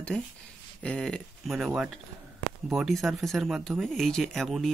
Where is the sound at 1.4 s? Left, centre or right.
Centre.